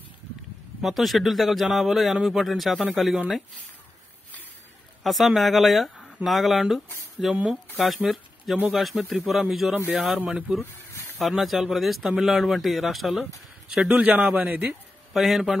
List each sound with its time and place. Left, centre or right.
0.8 s a man's voice: centre
5.0 s a man's voice: centre
10.1 s a man's voice: centre
11.1 s a man's voice: centre
15.1 s a man's voice: centre